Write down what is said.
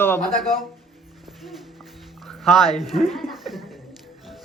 बाबू. हाय.